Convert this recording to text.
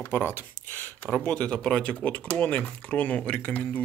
Аппарат. Работает аппаратик от Кроны. Крону рекомендую.